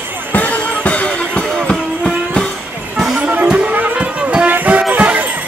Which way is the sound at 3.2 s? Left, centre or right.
Right.